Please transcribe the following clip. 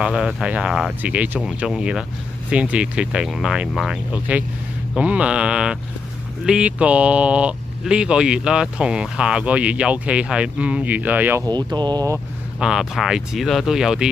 啦，睇下自己中唔中意啦，先至決定買唔買。OK，咁啊呢個月啦，同下個月，尤其係5月啊，有好多啊牌子啦，都有啲。